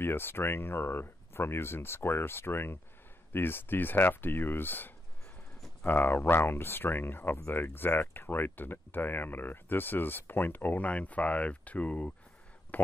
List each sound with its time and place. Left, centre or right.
0.0 s speech: left